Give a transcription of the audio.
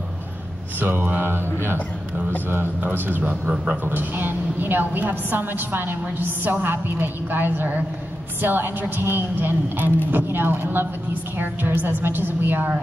So yeah, that was his revelation. And you know, we have so much fun, and we're just so happy that you guys are still entertained and you know, in love with these characters as much as we are.